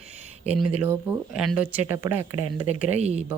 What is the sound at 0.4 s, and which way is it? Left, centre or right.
Speech, centre.